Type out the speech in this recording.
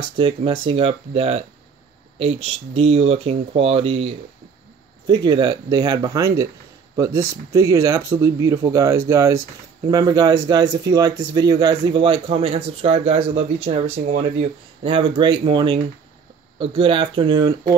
Messing up that HD looking quality figure that they had behind it. But this figure is absolutely beautiful, guys. Guys, remember, guys, if you like this video, guys, leave a like, comment, and subscribe, guys. I love each and every single one of you. And have a great morning, a good afternoon, or